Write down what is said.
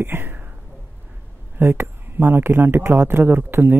Like మనకి ఇలాంటి క్లాత్లో దొరుకుతుంది.